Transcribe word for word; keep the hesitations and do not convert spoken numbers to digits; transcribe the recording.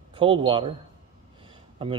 Cold water. I'm gonna